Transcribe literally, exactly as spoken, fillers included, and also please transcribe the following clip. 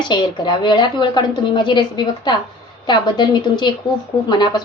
Share करा. वेळात वेळ काढून तुम्ही माझी रेसिपी बघता त्याबद्दल मी तुमचे खूप खूप मनापासून.